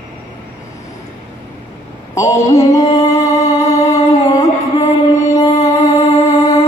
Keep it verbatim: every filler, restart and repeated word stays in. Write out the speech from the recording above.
الله أكبر.